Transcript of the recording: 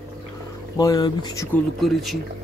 Bayağı bir küçük oldukları için.